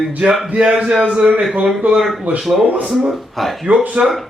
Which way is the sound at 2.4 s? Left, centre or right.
Centre.